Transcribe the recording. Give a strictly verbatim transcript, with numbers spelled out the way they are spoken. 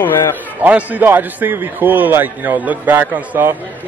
Man. Honestly though, I just think it'd be cool to like, you know, look back on stuff.